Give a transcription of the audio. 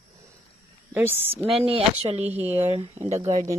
There's many actually here in the garden.